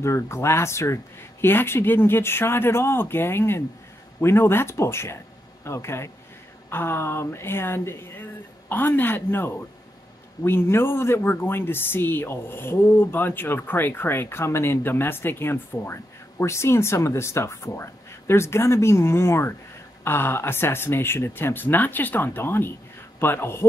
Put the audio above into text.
Or glass, or he actually didn't get shot at all, gang, and we know that's bullshit, okay? And on that note, we know that we're going to see a whole bunch of cray-cray coming in, domestic and foreign. We're seeing some of this stuff foreign. There's going to be more assassination attempts, not just on Donnie, but a whole